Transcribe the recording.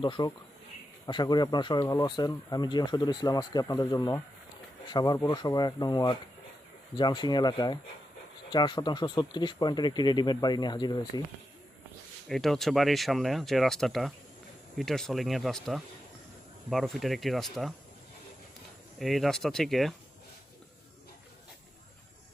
দর্শক, আশা করি আপনারা সবাই ভালো আছেন। আমি জিএম শহীদুল ইসলাম আজকে আপনাদের জন্য সাভার পৌরসভা ১ নং ওয়ার্ড জামসিং এলাকায় 4 শতাংশ 36 পয়েন্টের একটি রেডিমেড বাড়ি নিয়ে হাজির হয়েছি। এটা হচ্ছে বাড়ির সামনে যে রাস্তাটা, ইটের সলিংয়ের রাস্তা, 12 ফিটের একটি রাস্তা। এই রাস্তা থেকে।